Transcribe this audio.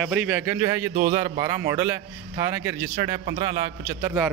Every wagon जो है ये 2012 मॉडल है, 18 के रजिस्टर्ड है, 15,75,000।